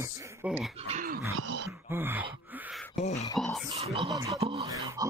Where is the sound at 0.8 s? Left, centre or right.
Right.